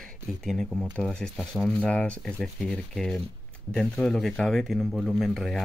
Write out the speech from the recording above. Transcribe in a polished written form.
Y tiene como todas estas ondas, es decir, que dentro de lo que cabe tiene un volumen real.